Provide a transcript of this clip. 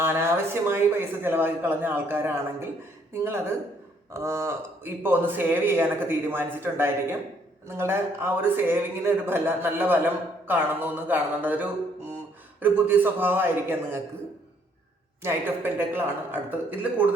അനാവശ്യമായി പൈസ ചിലവാക്കി കളഞ്ഞ ആൾക്കാരാണെങ്കിൽ നിങ്ങളത് ഇപ്പോൾ ഒന്ന് സേവ് ചെയ്യാനൊക്കെ തീരുമാനിച്ചിട്ടുണ്ടായിരിക്കും. നിങ്ങളുടെ ആ ഒരു സേവിങ്ങിന് ഒരു നല്ല ഫലം കാണുന്നു എന്ന് കാണുന്നുണ്ട്. അതൊരു പുതിയ സ്വഭാവമായിരിക്കാം നിങ്ങൾക്ക്. നൈറ്റ് ഓഫ് പെൻറ്റക്കിളാണ് അടുത്തത്. ഇതിൽ കൂടുതൽ.